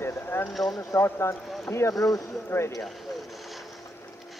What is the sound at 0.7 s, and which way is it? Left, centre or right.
Speech, left.